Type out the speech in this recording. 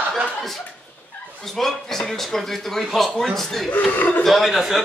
Tead, kus ma õppisin ükskord ühte võitluskunsti. No mida sa?